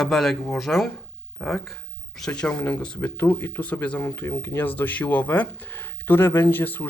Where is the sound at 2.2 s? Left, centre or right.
Centre.